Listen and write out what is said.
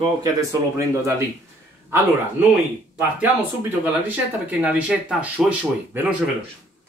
Che adesso lo prendo da lì. Allora, noi partiamo subito con la ricetta perché è una ricetta scioi scioi, veloce veloce.